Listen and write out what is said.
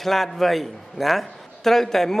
ឆ្លាតវៃណា ត្រូវតែ។